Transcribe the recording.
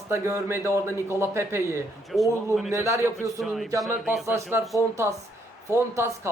Da görmedi orada Nikola Pepe'yi. Oğlum neler yapıyorsunuz? Mükemmel paslaşlar Fontas. Fontas.